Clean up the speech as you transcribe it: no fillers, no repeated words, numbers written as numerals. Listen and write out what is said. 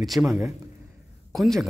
நிச்சயமாங்க. கொஞ்சம்.